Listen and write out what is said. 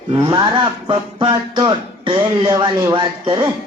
મારા પપ્પા તો ટ્રેન લેવાની વાત કરે.